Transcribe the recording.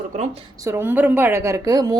கொடுக்குறோம். ஸோ ரொம்ப ரொம்ப அழகாக இருக்குது.